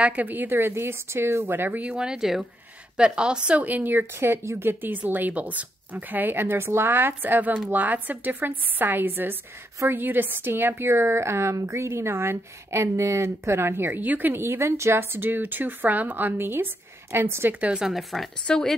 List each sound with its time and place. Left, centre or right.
0.0 s speech: right
2.0 s a woman's voice: centre; by 17.6 s right
17.6 s speech: centre
18.1 s speech: centre